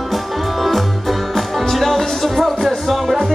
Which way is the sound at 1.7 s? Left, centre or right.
Centre.